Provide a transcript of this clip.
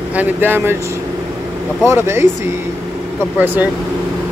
And it damaged a part of the AC compressor.